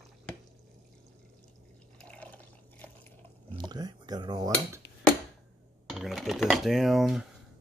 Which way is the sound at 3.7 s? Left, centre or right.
Centre.